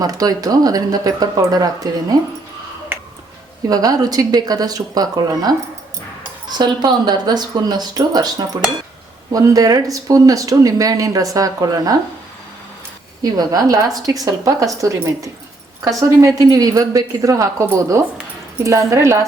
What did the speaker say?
ಮರ್ತೋಯ್ತು, ಅದರಿಂದ pepper powder ಹಾಕ್ತಿದ್ದೀನಿ. ಇವಾಗ ರುಚಿಗೆ ಬೇಕಾದಷ್ಟು ಉಪ್ಪು ಹಾಕ್ಕೊಳ್ಳೋಣ. ಸ್ವಲ್ಪ ಒಂದು ಅರ್ಧ ಸ್ಪೂನ್ನಷ್ಟು ಅರಿಶಿನ ಪುಡಿ, ಒಂದೆರಡು ಸ್ಪೂನ್ನಷ್ಟು ನಿಂಬೆಹಣ್ಣಿನ ರಸ ಹಾಕ್ಕೊಳ್ಳೋಣ. ಇವಾಗ ಲಾಸ್ಟಿಗೆ ಸ್ವಲ್ಪ ಕಸ್ತೂರಿ ಮೇಥಿ. ಕಸ್ತೂರಿ ಮೇಥಿ ನೀವು ಇವಾಗ ಬೇಕಿದ್ರೂ ಹಾಕೋಬೋದು, ಇಲ್ಲಾಂದರೆ.